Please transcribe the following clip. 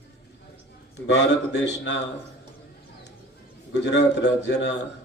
ભારત દેશના ગુજરાત રાજ્યના.